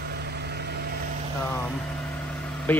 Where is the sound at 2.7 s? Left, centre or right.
Centre.